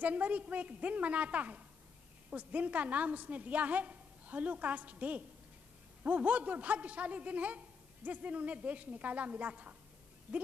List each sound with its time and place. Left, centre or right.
0.0 s a man's voice: right